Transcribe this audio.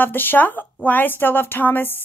Love the show. Why I still love Thomas.